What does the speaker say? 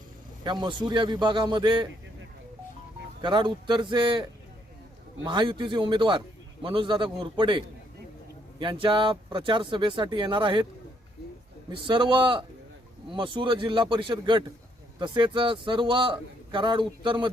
या मसूर या विभागामध्ये कराड उत्तरचे महायुतीचे उमेदवार मनोजदादा घोरपडे यांच्या प्रचार सभेसाठी येणार आहेत. मी सर्व मसूर जिल्हा परिषद गट तसेच सर्व कराड उत्तरमध्ये.